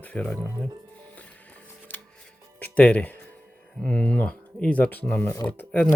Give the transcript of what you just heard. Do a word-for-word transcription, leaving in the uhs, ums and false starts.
Otwieraniu, nie? Cztery. No i zaczynamy od.